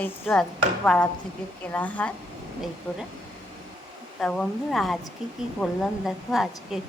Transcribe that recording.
একটু আধটু পাড়ার থেকে কেনা হয় এই করে। তা বন্ধুরা, আজকে কি করলাম দেখো, আজকে।